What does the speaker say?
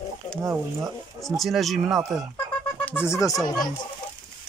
ها هو الماء. سمتينا جي من عطية زيد زيد.